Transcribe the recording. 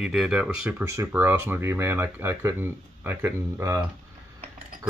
You did. That was super, super awesome of you, man. I couldn't.